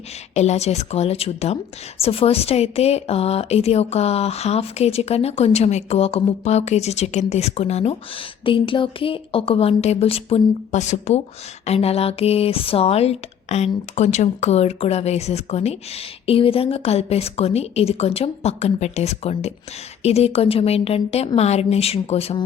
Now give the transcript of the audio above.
ఎలా చేసుకోవాలో చూద్దాం. సో ఫస్ట్ అయితే ఇది ఒక హాఫ్ కేజీ కన్నా కొంచెం ఎక్కువ, ఒక ముప్పావు కేజీ చికెన్ తీసుకున్నాను. దీంట్లోకి ఒక 1 టేబుల్ స్పూన్ పసుపు అండ్ అలాగే సాల్ట్ అండ్ కొంచెం కర్డ్ కూడా వేసేసుకొని ఈ విధంగా కలిపేసుకొని ఇది కొంచెం పక్కన పెట్టేసుకోండి. ఇది కొంచెం ఏంటంటే మ్యారినేషన్ కోసం.